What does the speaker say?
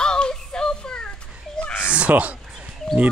So,